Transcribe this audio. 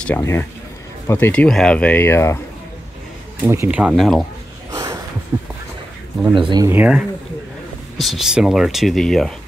Down here, but they do have a Lincoln Continental limousine here. This is similar to the